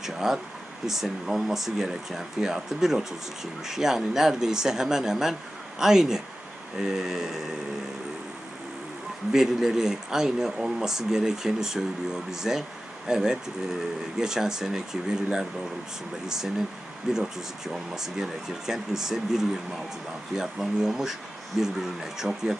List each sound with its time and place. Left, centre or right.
0.0 s speech: centre
9.3 s speech: centre